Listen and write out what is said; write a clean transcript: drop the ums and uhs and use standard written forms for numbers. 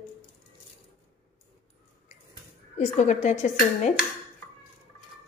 इसको करते हैं अच्छे से मिक्स।